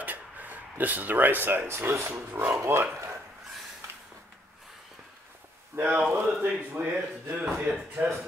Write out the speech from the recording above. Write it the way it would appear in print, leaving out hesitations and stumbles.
This is the right side, so this one's the wrong one. Now, one of the things we have to do is we have to test